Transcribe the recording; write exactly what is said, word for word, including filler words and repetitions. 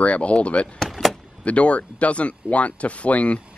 Grab a hold of it. The door doesn't want to fling